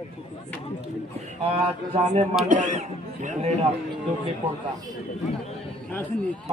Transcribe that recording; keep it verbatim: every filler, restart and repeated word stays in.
जाने माने रेडर दुबली पड़ता।